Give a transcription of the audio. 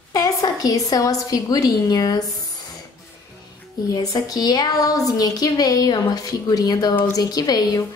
Essa aqui são as figurinhas. E essa aqui é a LOLzinha que veio, é uma figurinha da LOLzinha que veio.